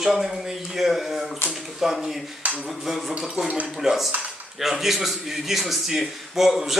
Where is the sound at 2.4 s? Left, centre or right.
Right.